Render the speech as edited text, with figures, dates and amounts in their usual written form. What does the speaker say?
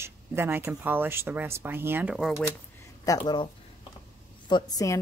Then I can polish the rest by hand or with that little foot sander.